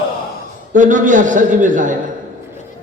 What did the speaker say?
তো নবী আরশে আজিমে যায় না।